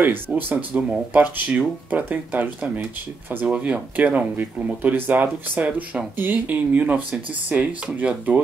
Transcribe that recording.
O Santos Dumont partiu para tentar justamente fazer o avião, que era um veículo motorizado que saía do chão. E em 1906, no dia 12